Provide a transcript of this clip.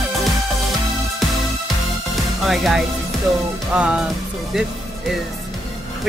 Alright guys, so this is